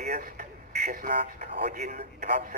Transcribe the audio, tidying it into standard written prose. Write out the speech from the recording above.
Jest 16 hodin 20.